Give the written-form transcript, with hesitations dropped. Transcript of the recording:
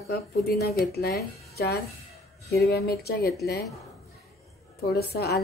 पुदिना घेतलाय, 4 हिरव्या मिरच्या घेतल्या, थोडंसं आलं.